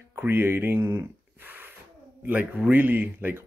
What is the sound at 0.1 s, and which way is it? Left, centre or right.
Speech, right.